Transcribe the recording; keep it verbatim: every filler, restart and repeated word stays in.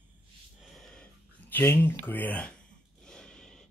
Dziękuję.